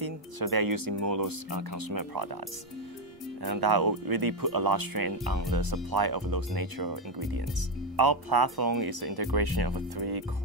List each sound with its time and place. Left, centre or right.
0.0 s music: right
1.1 s speech: right
3.4 s speech: right
8.6 s speech: right
9.0 s speech: right